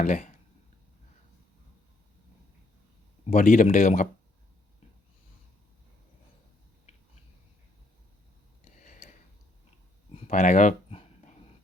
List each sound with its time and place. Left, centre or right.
0.0 s speech: left
3.2 s speech: left
8.8 s a sound: left